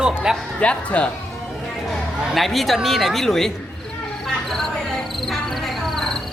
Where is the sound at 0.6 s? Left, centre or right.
Centre.